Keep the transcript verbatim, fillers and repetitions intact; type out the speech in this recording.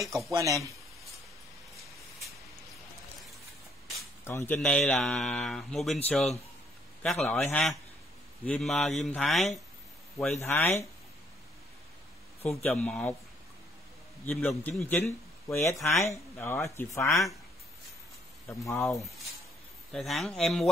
Cục của anh em. Còn trên đây là mô pin sườn các loại ha, ghim ghim thái, quay thái, phu trầm một, ghim lùn chín mươi chín, quay S thái, đó, chìa phá, đồng hồ, tay thắng em.